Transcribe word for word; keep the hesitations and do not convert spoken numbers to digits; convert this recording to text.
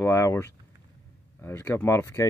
Hours. Uh, there's a couple modifications.